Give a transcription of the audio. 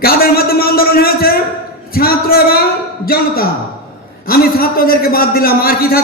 কাদের মাধ্যমে আন্দোলন হয়েছে? ছাত্র এবং জনতা। আমি ছাত্রদেরকে বাদ দিলাম, আর কি?